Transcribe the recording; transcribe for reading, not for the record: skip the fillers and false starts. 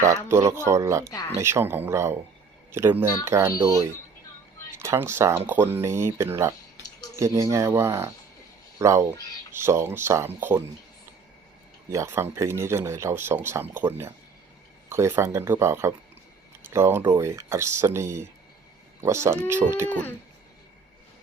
ฝากตัวละครหลักในช่องของเรา จะดำเนินการโดย ทั้งสามคนนี้เป็นหลัก เรียกง่าย ๆว่า เราสองสามคน อยากฟังเพลงนี้จังเลยเราสองสามคนเนี่ย เคยฟังกันหรือเปล่าครับ ร้องโดยอัศนี วสันต์โชติกุล